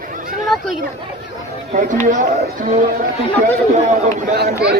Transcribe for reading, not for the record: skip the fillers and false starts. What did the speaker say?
Sing naga iki. Hadiah juara 3 ketua pembinaan dari.